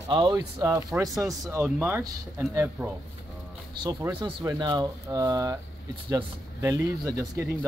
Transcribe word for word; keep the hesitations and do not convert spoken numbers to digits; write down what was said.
Oh, it's uh, for instance on March and April. So for instance, right now, uh, it's just the leaves are just getting.